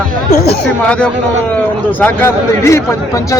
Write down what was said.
SC. ಮಹಾದೇವಪ್ಪನವರ ಒಂದು ಸಹಕಾರದಿಂದ ಇಡೀ ಪಂಚಾಯತ್.